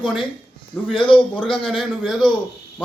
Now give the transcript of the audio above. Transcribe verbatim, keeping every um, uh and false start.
కొని నువ్వేదో మురగంగానే నువ్వేదో.